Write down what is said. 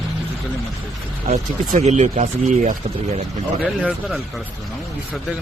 Physically ಮತ್ತೆ ಅದು ಚಿಕಿತ್ಸೆಗೆ ಎಲ್ಲಿ ಖಾಸಗಿ ಆಸ್ಪತ್ರೆಗೆ ಅಡ್ಮಿಟ್? ಅವ್ರು ಎಲ್ಲಿ ಹೇಳ್ತಾರೆ ಅಲ್ಲಿ ಕಳಿಸ್ತೀವಿ ನಾವು. ಈ ಸದ್ಯಕ್ಕೆ.